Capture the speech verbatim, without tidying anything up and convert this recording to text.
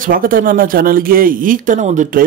ಸ್ವಾಗತ ನನ್ನ ಚಾನಲ್ಗೆ. ಈಗ ತಾನೇ ಒಂದು ಟ್ರೈಲರ್.